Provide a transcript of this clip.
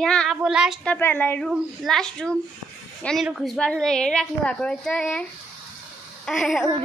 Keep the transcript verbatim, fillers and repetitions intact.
यहाँ अब लास्ट तपाईँहरूलाई room, last room यहाँनिर खुसबासुले हेरिराख्नु भएको रहेछ यहाँ।